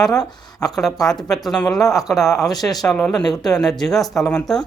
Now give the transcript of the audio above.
అక్కడ పాతి పెట్టడం వల్ల అక్కడ అవశేషాల వల్ల నెగిటివ్ ఎనర్జీగా స్థలం అంతా.